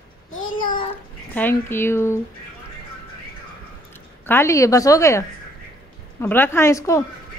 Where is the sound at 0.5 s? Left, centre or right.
Left.